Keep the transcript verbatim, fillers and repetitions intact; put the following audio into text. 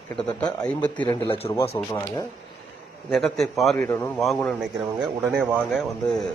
கிட்டத்தட்ட ஐம்பத்தி ரெண்டு லட்ச ரூபா சொல்கிறாங்க. இந்த இடத்தை பார்வையிடணும், வாங்கணும்னு நினைக்கிறவங்க உடனே வாங்க, வந்து.